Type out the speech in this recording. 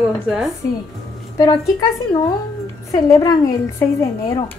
¿Ah? Sí, pero aquí casi no celebran el 6 de enero.